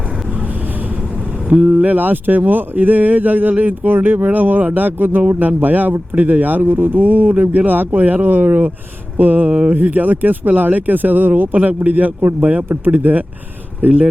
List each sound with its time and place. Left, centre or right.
1.5 s speech: right
2.0 s speech: right